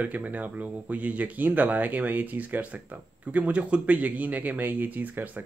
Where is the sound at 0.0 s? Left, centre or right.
Right.